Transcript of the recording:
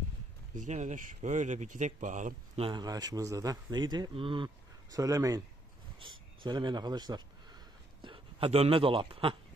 Biz gene de şöyle bir gidek bakalım. Ha, karşımızda da. Neydi? Söylemeyin. Söylemeyin arkadaşlar. Ha, dönme dolap. Ha.